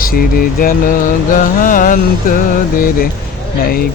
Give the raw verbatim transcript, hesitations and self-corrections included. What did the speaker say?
জনগান তোদের নাই।